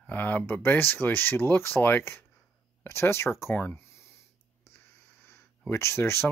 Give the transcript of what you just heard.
But basically, she looks like a Tessaracorn, which there's some